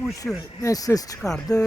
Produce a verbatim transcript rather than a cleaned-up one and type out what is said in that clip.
Uçuyor. Ne ses çıkardı.